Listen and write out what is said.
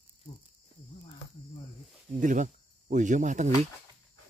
Endi lho, Bang? Oh iya, mateng iki.